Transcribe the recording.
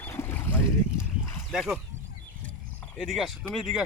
বাইরে দেখো, এদিকে আসো, তুমি এদিকে।